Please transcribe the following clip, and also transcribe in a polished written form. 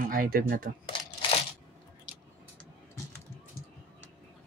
Item na to.